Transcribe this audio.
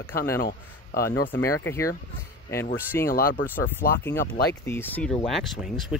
Continental North America here, and we're seeing a lot of birds start flocking up like these cedar waxwings, which